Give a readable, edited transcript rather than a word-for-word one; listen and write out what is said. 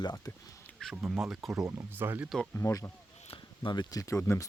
Щоб ми мали корону. Взагалі-то можна навіть тільки одним.